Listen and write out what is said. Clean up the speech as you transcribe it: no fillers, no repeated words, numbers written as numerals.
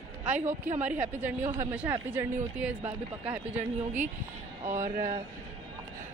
I hope कि हमारी happy journey हो, हमेशा हैप्पी जर्नी होती है, इस बार भी पक्का हैप्पी जर्नी होगी। और।